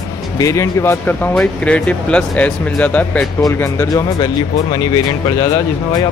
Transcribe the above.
Variant की बात करता हूँ भाई, creative plus S मिल जाता है पेट्रोल के अंदर, जो हमें value for money variant पड़ जाता है, जिसमें भाई।